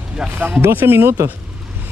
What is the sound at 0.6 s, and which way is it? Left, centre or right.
Speech, right.